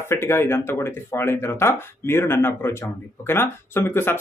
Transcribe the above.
పర్ఫెక్ట్గా ఇదంతా కూడా అయితే ఫాలో అయిన తర్వాత మీరు నన్ను అప్రోచ్ అవ్వండి, ఓకేనా. సో మీకు.